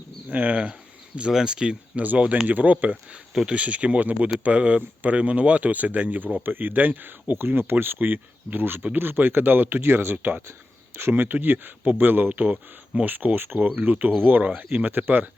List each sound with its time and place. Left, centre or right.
0.3 s speech: right
1.3 s speech: centre
2.0 s speech: right
7.3 s speech: right
13.7 s speech: right